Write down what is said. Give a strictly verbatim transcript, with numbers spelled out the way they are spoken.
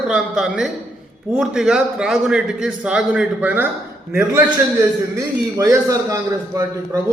ప్రాంతాన్ని పూర్తిగా త్రాగునీటికి, సాగునీటి పైన నిర్లక్ష్యం చేసింది ఈ వైఎస్ఆర్ కాంగ్రెస్ పార్టీ ప్రభుత్వం.